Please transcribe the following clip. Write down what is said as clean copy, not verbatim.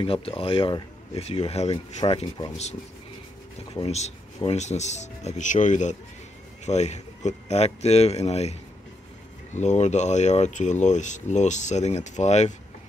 Up the IR if you're having tracking problems. Like for instance, I could show you that if I put active and I lower the IR to the lowest setting at 5,